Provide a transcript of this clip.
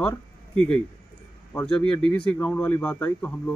और की गई है। और जब ये डीवीसी ग्राउंड वाली बात आई तो हम लोग।